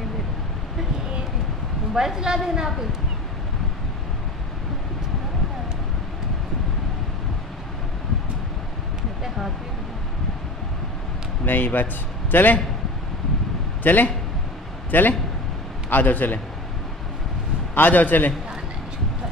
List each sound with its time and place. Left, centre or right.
2.0 s a woman's voice: centre
11.4 s a man's voice: left
13.8 s a man's voice: left
17.7 s a man's voice: left